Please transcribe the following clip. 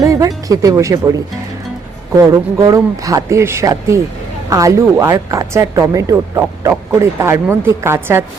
এবার খেতে বসে পড়ি। গরম গরম ভাতের সাথে আলু আর কাঁচা টমেটো টক টক করে, তার মধ্যে কাঁচা